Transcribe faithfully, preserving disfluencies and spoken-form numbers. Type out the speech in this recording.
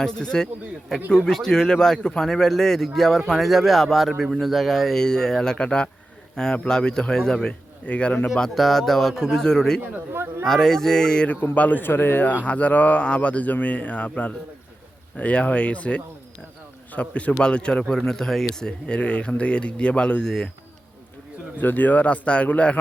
আসতেছে। একটু বৃষ্টি হইলে বা একটু পানি বাড়লে এদিক দিয়ে আবার পানি যাবে, আবার বিভিন্ন জায়গায় এই এলাকাটা প্লাবিত হয়ে যাবে। এই কারণে বাঁধটা দেওয়া খুবই জরুরি। আর এই যে এরকম বালুচরে হাজারো আবাদি জমি আপনার ইয়া হয়ে গেছে, সব কিছু বালুচরে পরিণত হয়ে গেছে। এর এখান থেকে এদিক দিয়ে বালু দিয়ে, যদিও রাস্তাগুলো এখন।